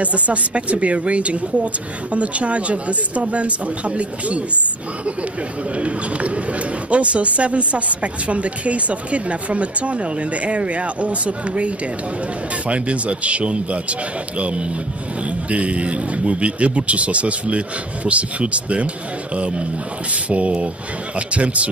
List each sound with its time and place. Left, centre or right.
0.0 s a woman's voice: right
5.8 s a woman's voice: right
15.5 s a woman's voice: right